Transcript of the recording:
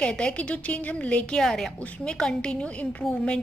कहता है कि जो चेंज हम लेके आ रहे हैं उसमें कंटिन्यू इम्प्रूवमेंट।